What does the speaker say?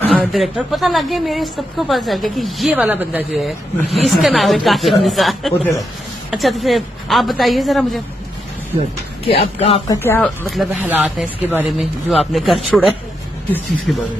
Director पता लग गया, मेरे सबको पता चल गया कि ये वाला बंदा जो है, इसका नाम है काशिफ निसार। अच्छा, तो फिर आप बताइए जरा मुझे कि आपका क्या मतलब हालात है इसके बारे में जो आपने घर छोड़ा है। किस चीज के बारे में?